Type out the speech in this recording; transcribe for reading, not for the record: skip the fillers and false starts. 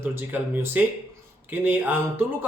Liturgical music. Kini ang tulo ka